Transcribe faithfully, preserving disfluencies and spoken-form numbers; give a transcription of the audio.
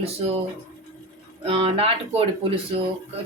పులుసు, నాటుకోడి పులుసు.